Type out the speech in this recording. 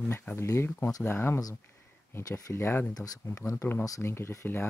Mercado Livre quanto da Amazon. A gente é afiliado, então você comprando pelo nosso link de afiliado.